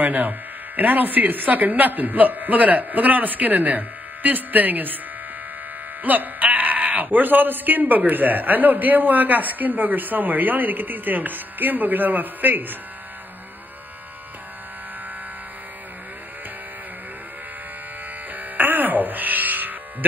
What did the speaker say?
Right now. And I don't see it sucking nothing. Look, look at that. Look at all the skin in there. This thing is, look, ow. Where's all the skin boogers at? I know damn well I got skin boogers somewhere. Y'all need to get these damn skin boogers out of my face. Ow.